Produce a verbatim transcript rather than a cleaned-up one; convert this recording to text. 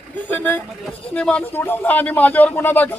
डीजेने डीजेने माणूस उडवला आणि माझ्यावर गुन्हा दाखल.